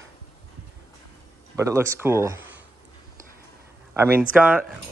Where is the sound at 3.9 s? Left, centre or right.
Centre.